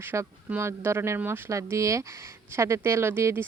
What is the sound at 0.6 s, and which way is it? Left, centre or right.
Speech, right.